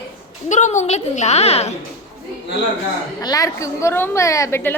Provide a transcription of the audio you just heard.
இந்த ரூம் உங்களுக்குங்களா? நல்லா இருக்கா? நல்லா இருக்கு. உங்க ரூம் பெட்டெல்லாம்.